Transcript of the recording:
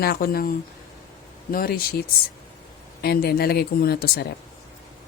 Na ako ng nori sheets and then lalagay ko muna to sa ref.